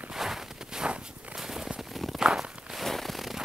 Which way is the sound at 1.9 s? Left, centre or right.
Centre.